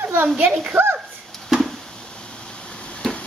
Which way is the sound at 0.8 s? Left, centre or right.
Right.